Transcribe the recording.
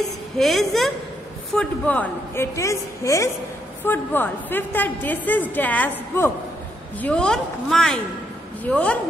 His football. It is his football. Fifth है this is dash book. Your mine. Your.